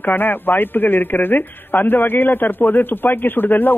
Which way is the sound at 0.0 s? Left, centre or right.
Left.